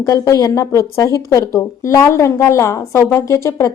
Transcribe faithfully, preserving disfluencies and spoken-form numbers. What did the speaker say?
संकल्प यांना प्रोत्साहित करतो. लाल रंगाला सौभाग्याचे.